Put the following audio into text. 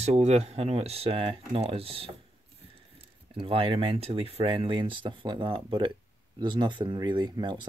Solder. I know it's not as environmentally friendly and stuff like that, but there's nothing really melts.